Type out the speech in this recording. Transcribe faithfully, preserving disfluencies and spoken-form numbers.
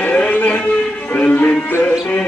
أنا ده اللي انت.